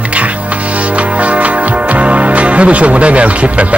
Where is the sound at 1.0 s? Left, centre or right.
Right.